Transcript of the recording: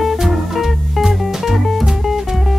(no speech)